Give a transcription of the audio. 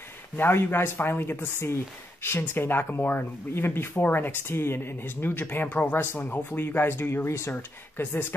Now you guys finally get to see Shinsuke Nakamura, and even before NXT and his New Japan Pro Wrestling. Hopefully you guys do your research, because this